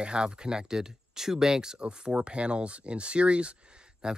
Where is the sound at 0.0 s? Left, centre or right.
Right.